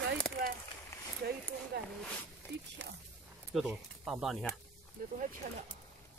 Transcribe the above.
这一朵，这一朵感觉最漂。这朵大不大？你看。那朵还漂亮。